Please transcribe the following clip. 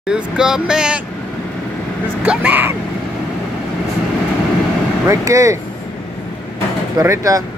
It's coming! It's coming! Ricky! Perrita.